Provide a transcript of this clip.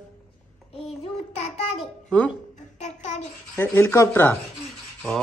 ഹെലികോപ്റ്ററാ?